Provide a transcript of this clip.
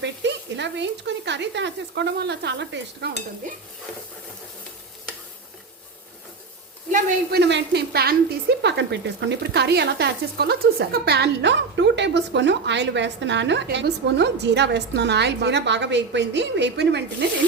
పెట్టి ఇలా వేయించుకొని కర్రీ తయారు చేసుకోవడం వల్ల చాలా టేస్ట్గా ఉంటుంది. ఇలా వేగిపోయిన వెంటనే ప్యాన్ తీసి పక్కన పెట్టేసుకోండి. ఇప్పుడు కర్రీ ఎలా తయారు చేసుకోవాలో చూసారు. ఒక ప్యాన్లో 2 table spoon oil వేస్తున్నాను, టేబుల్ స్పూను జీరా వేస్తున్నాను. ఆయిల్ జీరా బాగా వేగిపోయింది. వేగిపోయిన వెంటనే 2